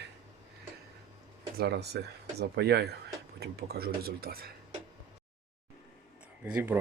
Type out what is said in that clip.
Зараз все запаяю, потім покажу результат. Так, зібрав.